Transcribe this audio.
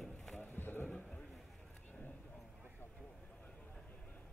Voilà ce que ça donne.